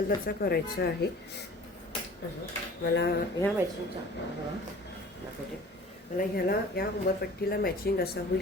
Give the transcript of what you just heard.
कलरचा करायचा आहे. मला ह्या मॅचिंगचा दाखवते. मला ह्याला या उंबरपट्टीला मॅचिंग असा होईल.